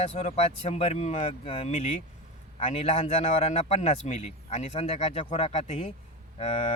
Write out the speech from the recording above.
स्वरूपात 100 मिली आणि लहान जनावरांना 50 मिली आणि संध्याकाळच्या खुराकातही.